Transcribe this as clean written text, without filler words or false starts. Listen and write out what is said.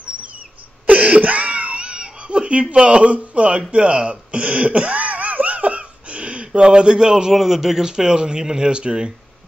We both fucked up. Rob, I think that was one of the biggest fails in human history.